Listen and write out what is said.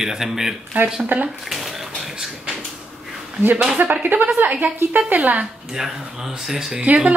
Te hacen ver. A ver, póntela. Es que... Vamos a ¿para qué te pones la? Ya quítatela. Ya, no sé, soy Quítatela.